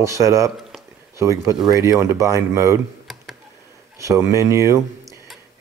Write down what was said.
Set up so we can put the radio into bind mode. So menu.